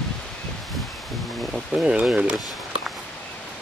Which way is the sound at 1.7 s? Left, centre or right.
Centre.